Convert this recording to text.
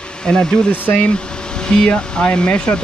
And I do the same here. I measured.